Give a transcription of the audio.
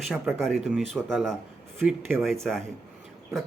कशा प्रकारे तुम्ही स्वतःला फिट ठेवायचं आहे.